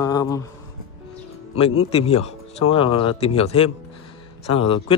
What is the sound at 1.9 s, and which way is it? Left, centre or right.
Speech, centre.